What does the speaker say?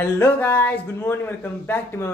Hello guys, good morning, welcome back to my.